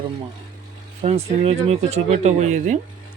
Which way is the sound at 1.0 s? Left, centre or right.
Right.